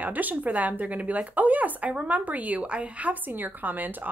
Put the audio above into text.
Audition for them, they're going to be like, oh yes, I remember you. I have seen your comment.